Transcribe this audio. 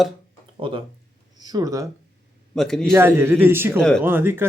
O da şurada. Bakın işte yerleri değişik oluyor. Evet. Ona dikkat.